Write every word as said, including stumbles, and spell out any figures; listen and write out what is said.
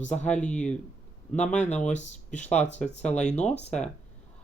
Взагалі, на мене ось пішла це, це лайно все.